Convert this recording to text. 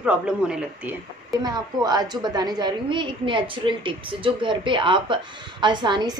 Problem होने लगती है। मैं आपको आज जो बताने जा रही हूँ ये एक नेचुरल टिप्स जो घर पे आप आसानी से।